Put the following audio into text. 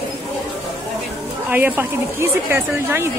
Aí a partir de 15 peças ele já envia.